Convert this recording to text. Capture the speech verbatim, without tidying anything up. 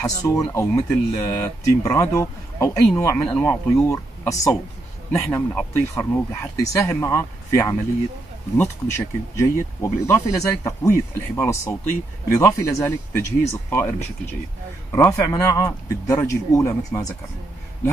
حسون أو مثل تيمبرادو أو اي نوع من أنواع طيور الصوت. نحن بنعطيه الخرنوب لحتى يساهم معه في عملية النطق بشكل جيد، وبالإضافة إلى ذلك تقوية الحبال الصوتية، بالإضافة إلى ذلك تجهيز الطائر بشكل جيد، رافع مناعة بالدرجة الأولى مثل ما ذكرنا.